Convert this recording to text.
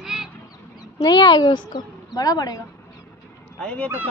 नहीं आएगा उसको। बड़ा पड़ेगा। अरे ये तो।